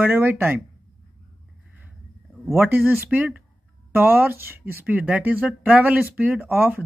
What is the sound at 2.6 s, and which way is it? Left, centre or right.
Speech, right.